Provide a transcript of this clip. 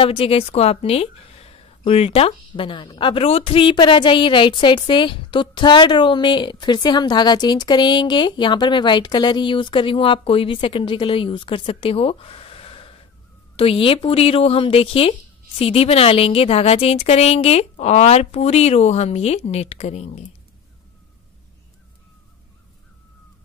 बचेगा इसको आपने उल्टा बना लिया। अब रो 3 पर आ जाइए राइट साइड से। तो थर्ड रो में फिर से हम धागा चेंज करेंगे। यहाँ पर मैं व्हाइट कलर ही यूज कर रही हूँ, आप कोई भी secondary colour use कर सकते हो। तो ये पूरी रो हम देखिए सीधी बना लेंगे, धागा चेंज करेंगे और पूरी रो हम ये निट करेंगे।